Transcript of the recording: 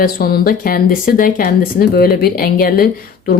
Ve sonunda kendisi de kendisini böyle bir engelli duruma